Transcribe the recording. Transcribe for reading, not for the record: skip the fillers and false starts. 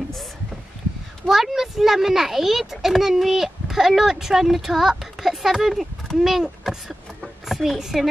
One was lemonade, and then we put a launcher on the top, put 7 mint sweets in.